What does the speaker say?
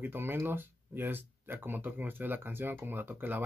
Poquito menos, ya es como toquen ustedes la canción, como la toque la banda.